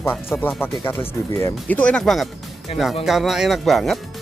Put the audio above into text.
Setelah pakai katalis BBM itu enak banget. Nah, karena enak banget,